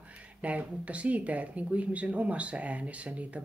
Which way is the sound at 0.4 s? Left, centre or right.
Right.